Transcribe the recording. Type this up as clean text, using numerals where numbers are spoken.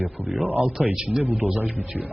Yapılıyor. 6 ay içinde bu dozaj bitiyor.